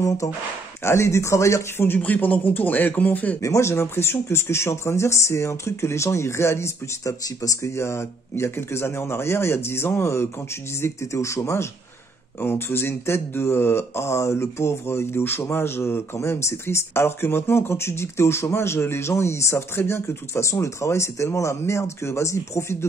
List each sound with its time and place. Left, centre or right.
0.8 s speech: left
1.9 s a man's voice: left
3.4 s speech: left
12.4 s speech: left